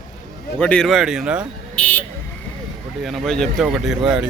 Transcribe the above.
1.20 అడిగిందా? 1.80 చెప్తే 1.20 అడిగి.